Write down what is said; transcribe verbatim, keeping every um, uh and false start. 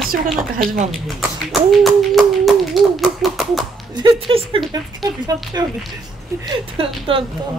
しょうがなく始まるの。おーおーおーおーおー、絶対最後やったやったよね。タンタンタン。